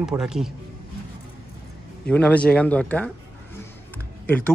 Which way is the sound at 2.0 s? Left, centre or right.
Centre.